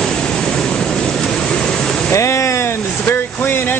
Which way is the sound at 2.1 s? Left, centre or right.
Left.